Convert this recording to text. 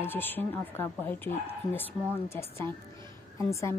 Digestion of carbohydrate in the small intestine. Enzyme.